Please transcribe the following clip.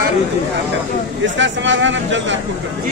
इसका समाधान हम जल्द आपको कर।